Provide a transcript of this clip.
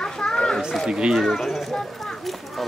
Il s'est fait griller l'autre.